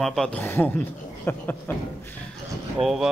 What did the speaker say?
Patron. Aber.